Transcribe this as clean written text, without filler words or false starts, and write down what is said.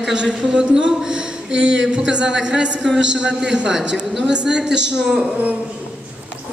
Кажуть, полотно і показала хрестиком вишивати гладдю. Ну, ви знаєте, що.